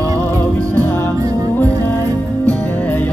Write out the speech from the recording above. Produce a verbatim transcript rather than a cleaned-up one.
วิชาหัวใจ แก้